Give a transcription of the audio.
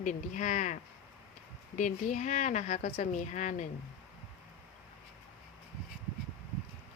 เด่นที่ 5 เด่นที่ 5 นะคะ ก็จะมี 51